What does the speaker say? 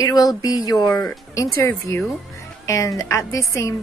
It will be your interview, and at the same